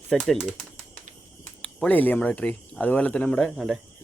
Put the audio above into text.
സെറ്റല്ലേ, പൊളിയല്ലേ നമ്മുടെ ട്രീ. അതുപോലെ തന്നെ നമ്മുടെ കണ്ടേ.